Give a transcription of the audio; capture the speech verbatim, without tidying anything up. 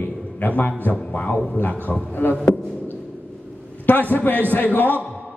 Đã mang dòng máu lạc hồng. Ta sẽ về Sài Gòn.